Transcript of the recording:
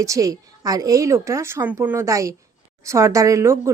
আর এই লোকটা সম্পূর্ণ দায়ী। সর্দারের লোকগুলো।